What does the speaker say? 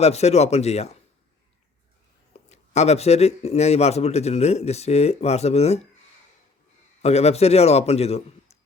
Website open ചെയ്യാം. ആ website ഞാൻ ഈ വാട്സപ്പിൽ ഇട്ടിട്ടുണ്ട്. ജസ്റ്റ് വാട്സപ്പിൽ നിന്ന്, ഓക്കെ, വെബ്സൈറ്റ് അവിടെ ഓപ്പൺ ചെയ്തു.